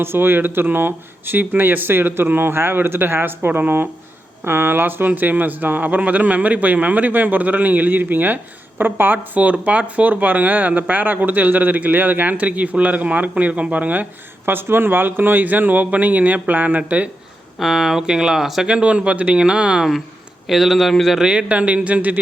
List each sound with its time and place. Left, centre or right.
0.0 s speech: right
14.4 s speech: right
17.6 s speech: centre
18.7 s speech: right
20.5 s a man's voice: centre
21.2 s speech: right